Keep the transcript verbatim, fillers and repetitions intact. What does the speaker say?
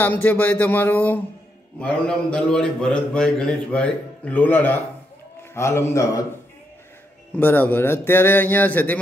નામ છે ભાઈ તમારું? મારું નામ દલવાડી ભરતભાઈ ગણેશભાઈ લોલાડા, હાલ અમદાવાદ. બરાબર. અત્યારે અહીંયા સતી.